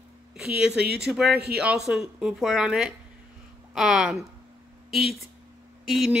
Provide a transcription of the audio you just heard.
He is a YouTuber. He also reported on it. E!